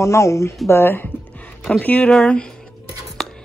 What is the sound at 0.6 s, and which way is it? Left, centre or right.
Speech, left.